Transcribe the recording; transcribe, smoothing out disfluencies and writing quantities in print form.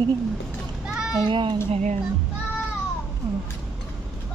Ayan, ayan. Oh.